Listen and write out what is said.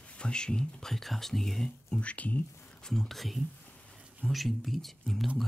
Ваши прекрасные ушки внутри может быть немного.